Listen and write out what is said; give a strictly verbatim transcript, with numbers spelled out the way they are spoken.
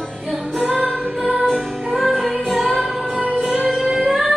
要慢慢靠近，要爱自己。